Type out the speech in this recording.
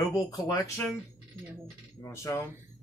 Noble Collection. Yeah. You want to show them?